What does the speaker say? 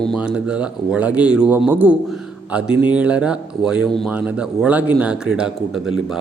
ವಯೋಮಾನದ ಒಳಗೆ ಇರುವ ಮಗು 17ರ ವಯೋಮಾನದ ಒಳಗಿನ ಕ್ರೀಡಾಕೂಟದಲ್ಲಿ.